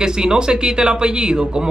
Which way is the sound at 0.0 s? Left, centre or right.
Right.